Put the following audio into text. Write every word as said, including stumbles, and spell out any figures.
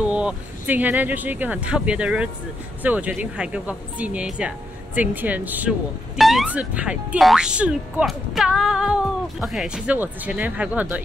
多。今天呢就是一个很特别的日子，所以我决定拍个 vlog 纪念一下。今天是我第一次拍电视广告。OK，其实我之前呢拍过很多。